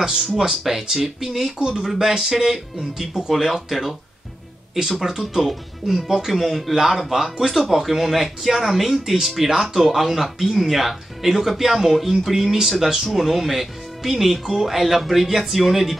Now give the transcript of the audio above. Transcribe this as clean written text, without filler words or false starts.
La sua specie, Pineco dovrebbe essere un tipo coleottero e soprattutto un Pokémon larva. Questo Pokémon è chiaramente ispirato a una pigna e lo capiamo in primis dal suo nome. Pineco è l'abbreviazione di